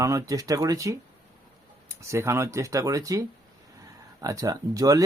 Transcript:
চেষ্টা করেছি, শেখানোর চেষ্টা করেছি। আচ্ছা, জলে।